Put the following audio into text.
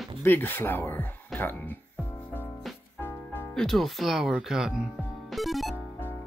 Big flower cotton. Little flower cotton.